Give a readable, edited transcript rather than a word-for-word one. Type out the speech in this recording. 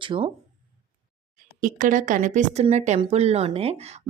ఇక్కడ కనిపిస్తున్న టెంపుల్లోనే.